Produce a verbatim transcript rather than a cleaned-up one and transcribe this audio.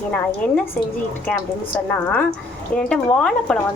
நான் என்ன செஞ்சுக்கிட்டு இருக்கேன் அப்படின்னு சொன்னால், என்கிட்ட வாழைப்பழம் வந்து.